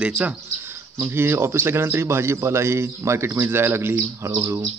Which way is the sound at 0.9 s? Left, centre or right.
Right.